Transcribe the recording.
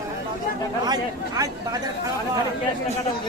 আজ বাজার খারাপ।